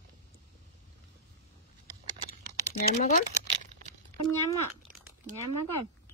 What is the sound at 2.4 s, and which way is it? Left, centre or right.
Typing, left.